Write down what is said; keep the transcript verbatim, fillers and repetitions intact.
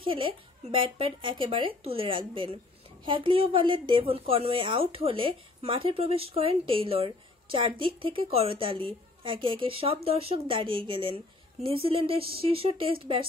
খেলে bat pad একেবারে তুলে রাখবেন। হ্যাগলি ওভালে Devon Conway out হলে মাঠে প্রবেশ করেন টেইলর। চারদিক থেকে করতালি, একে একে সব দর্শক দাঁড়িয়ে গেলেন। নিউজিল্যান্ডের শীর্ষ টেস্ট।